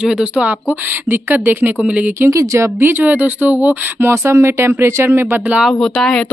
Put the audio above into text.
जो है दोस्तों आपको दिक्कत देखने को मिलेगी, क्योंकि जब भी जो है दोस्तों वो मौसम में टेम्परेचर में बदलाव होता है।